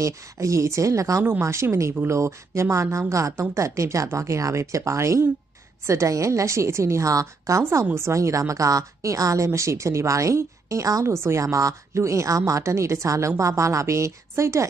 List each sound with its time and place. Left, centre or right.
0.0 s a woman's voice: right
1.4 s a woman's voice: right
11.1 s speech: right
11.4 s a woman's voice: right